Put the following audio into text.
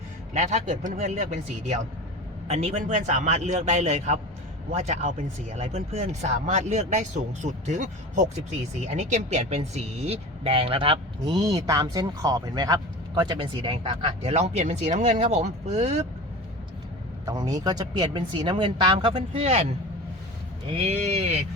และถ้าเกิดเพื่อนๆเลือกเป็นสีเดียว อันนี้เพื่อนๆสามารถเลือกได้เลยครับ ว่าจะเอาเป็นสีอะไรเพื่อนๆ สามารถเลือกได้สูงสุดถึง 64 สี อันนี้เกมเปลี่ยนเป็นสีแดงแล้วครับ นี่ตามเส้นขอบเห็นไหมครับ ก็จะเป็นสีแดงตามอ่ะเดี๋ยวลองเปลี่ยนเป็นสีน้ำเงินครับผมปึ๊บ ตรงนี้ก็จะเปลี่ยนเป็นสีน้ำเงินตามครับเพื่อนๆ